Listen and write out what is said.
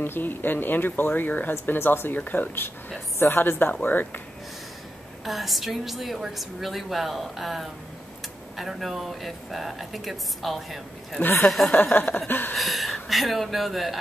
And Andrew Fuller, your husband, is also your coach. Yes. So how does that work? Strangely, it works really well. I don't know if, I think it's all him because I don't know that.